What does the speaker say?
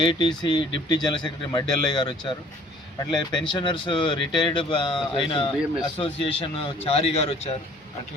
ATC deputy general secretary Maddellaiah గారు వచ్చారు. అట్లే పెన్షనర్స్ రిటైర్డ్ అయిన అసోసియేషన్ చారి గారు వచ్చారు. అట్లే.